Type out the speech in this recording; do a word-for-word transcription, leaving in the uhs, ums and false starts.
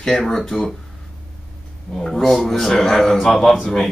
Camera to. Well, we'll, we'll see what happens. I'd love to be.